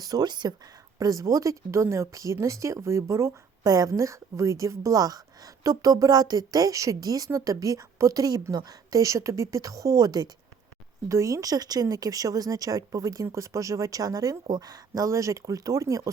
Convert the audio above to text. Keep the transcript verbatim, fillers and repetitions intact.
Ресурсів призводить до необхідності вибору певних видів благ, тобто обирати те, що дійсно тобі потрібно, те, що тобі підходить. До інших чинників, що визначають поведінку споживача на ринку, належать культурні.